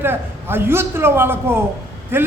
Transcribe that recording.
ఆ యూత్లో వాళ్ళకు.